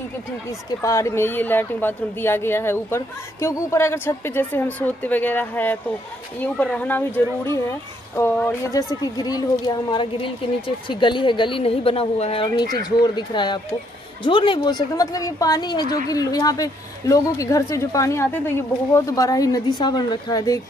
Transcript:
के ठीक इसके पार में ये लैट्रिन बाथरूम दिया गया है ऊपर, क्योंकि ऊपर अगर छत पे जैसे हम सोते वगैरह है तो ये ऊपर रहना भी ज़रूरी है। और ये जैसे कि ग्रिल हो गया हमारा, ग्रिल के नीचे अच्छी गली है, गली नहीं बना हुआ है और नीचे झोर दिख रहा है आपको, झोर नहीं बोल सकते, मतलब ये पानी है जो कि यहाँ पे लोगों के घर से जो पानी आते हैं तो ये बहुत बड़ा ही नदी सा बन रखा है। देख।